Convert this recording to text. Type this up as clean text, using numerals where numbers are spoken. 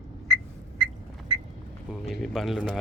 ఇవి బండ్లు.